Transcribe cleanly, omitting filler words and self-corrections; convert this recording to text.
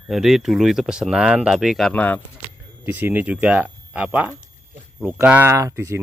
Jadi dulu itu pesanan, tapi karena di sini juga apa luka, di sini.